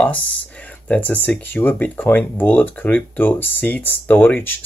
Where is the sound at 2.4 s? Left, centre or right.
Left.